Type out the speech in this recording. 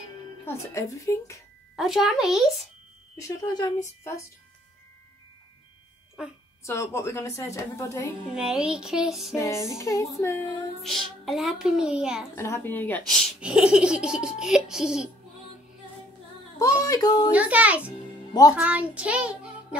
That's everything. Our jammies. We should our jammies first. So what we're going to say to everybody? Merry Christmas. Merry Christmas. And a Happy New Year. And a Happy New Year. Bye, guys. No, guys. What? Can't take.